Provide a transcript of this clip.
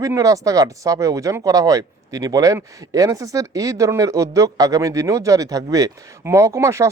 বিভিন্ন রাস্তাঘাট সাফাই অভিযান করা হয়। তিনি বলেন, এনএসএস এর এই ধরনের উদ্যোগ আগামী দিনেও জারি থাকবে। মহকুমা।